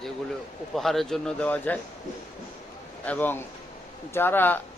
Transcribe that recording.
যেগুলো উপহারের জন্য দেওয়া যায় এবং যারা